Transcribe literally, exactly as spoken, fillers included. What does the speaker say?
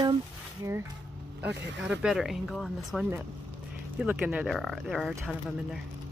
Here. Okay, got a better angle on this one. If you look in there, there are there are a ton of them in there.